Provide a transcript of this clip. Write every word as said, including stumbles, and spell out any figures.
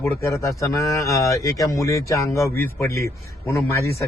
करत असताना अं, एका मुलीच्या अंगावर वीज पडली म्हणून माझी.